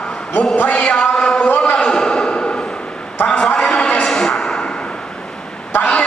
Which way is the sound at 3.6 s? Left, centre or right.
Centre.